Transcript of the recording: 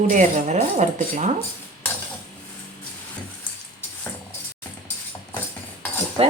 சூடேறுற வரை வறுத்துக்கலாம். இப்போ